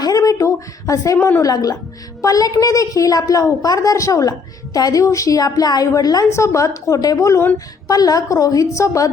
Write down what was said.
भेटू असे म्हणू लागला. पलकने देखील आपला होकार दर्शवला. त्या दिवशी आपल्या आईवडिलांसोबत खोटे बोलून पलक रोहितसोबत.